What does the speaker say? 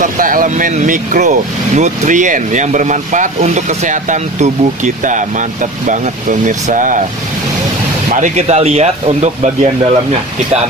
Serta elemen mikronutrien yang bermanfaat untuk kesehatan tubuh kita. Mantap banget pemirsa. Mari kita lihat untuk bagian dalamnya. Kita